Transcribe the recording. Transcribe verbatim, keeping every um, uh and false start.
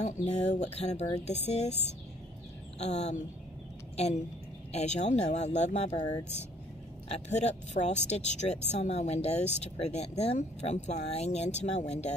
Don't know what kind of bird this is. Um, and as y'all know, I love my birds. I put up frosted strips on my windows to prevent them from flying into my window.